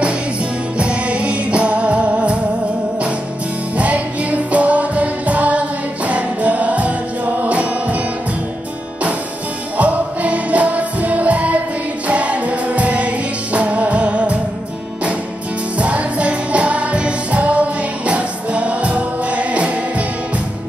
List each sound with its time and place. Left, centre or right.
0.7 s music: right
3.7 s music: right
9.8 s music: right
15.8 s music: right